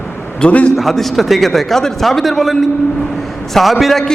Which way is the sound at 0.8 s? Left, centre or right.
Centre.